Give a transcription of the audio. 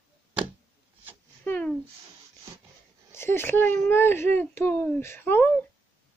Czy slajmerzy tu są?